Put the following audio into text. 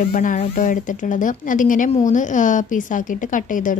റിബണാണ് കേട്ടോ എടുത്തിട്ടുള്ളത്. അതിങ്ങനെ 3 പീസാക്കിയിട്ട് കട്ട് ചെയ്തെടുക്കും.